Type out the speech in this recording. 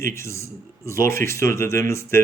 İlk zor fikstür dediğimiz.